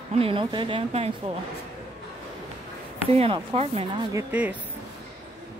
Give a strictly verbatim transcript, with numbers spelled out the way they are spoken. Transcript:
I don't even know what that damn thing's for. See an apartment, I'll get this.